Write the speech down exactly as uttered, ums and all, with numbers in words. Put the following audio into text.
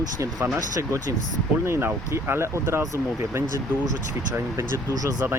Łącznie dwanaście godzin wspólnej nauki, ale od razu mówię, będzie dużo ćwiczeń, będzie dużo zadań.